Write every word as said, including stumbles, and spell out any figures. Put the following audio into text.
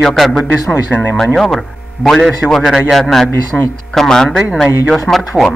Ее как бы бессмысленный маневр более всего вероятно объяснить командой на ее смартфон.